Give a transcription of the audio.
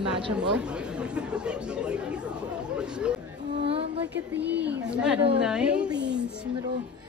Imaginable. Oh, look at these little buildings, little.